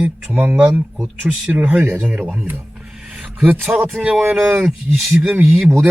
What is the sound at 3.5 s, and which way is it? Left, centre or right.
Speech, right.